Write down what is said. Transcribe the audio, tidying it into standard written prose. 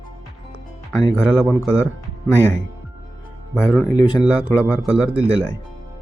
आणि घराला पण कलर नाही आहे. बाहेरून एलिव्हेशनला थोडाफार कलर दिलेला आहे.